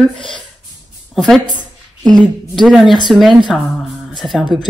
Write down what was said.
En fait, les deux dernières semaines, enfin, ça fait un peu plus.